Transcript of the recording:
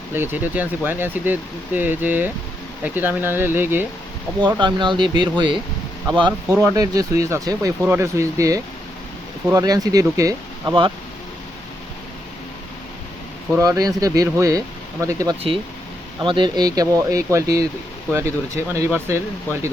লেগেছে। এটা হচ্ছে এনসি পয়েন্ট। এনসিতে যে একটি টার্মিনালে লেগে অপর টার্মিনাল দিয়ে বের হয়ে আবার ফরওয়ার্ডের যে সুইচ আছে, ওই ফরওয়ার্ডের সুইচ দিয়ে ফরওয়ার্ডের এনসি দিয়ে ঢুকে আবার ফরওয়ার্ডের এনসিতে বের হয়ে আমরা দেখতে পাচ্ছি আমাদের এই কয়েলটি ধরেছে, মানে রিভার্সের কয়েলটি।